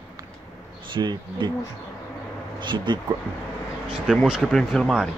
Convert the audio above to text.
Și te mușcă prin filmare.